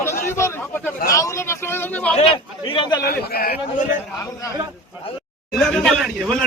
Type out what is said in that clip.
నా ఊర్లో నష్టమైందని మేము.